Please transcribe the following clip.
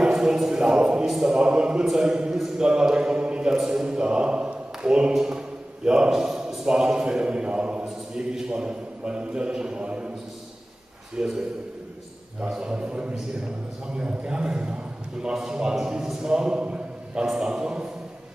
Reibungslos gelaufen ist. Da war nur ein kurzer Impuls und dann war die Kommunikation da. Und ja, es war schon phänomenal. Und das ist wirklich meine innerliche Meinung. Es ist sehr, sehr gut gewesen. Ja, das freut mich sehr. Das haben wir auch gerne gemacht. Du machst spannend dieses Mal. Ganz langsam.